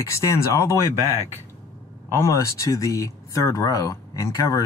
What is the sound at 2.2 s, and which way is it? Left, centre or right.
Speech, left.